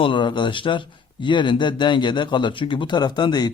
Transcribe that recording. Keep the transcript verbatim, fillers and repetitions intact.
Olur arkadaşlar? Yerinde dengede kalır. Çünkü bu taraftan da.